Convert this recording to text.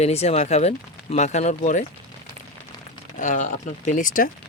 পেনিসে মাখাবেন। মাখানোর পরে আপনার পেনিসটা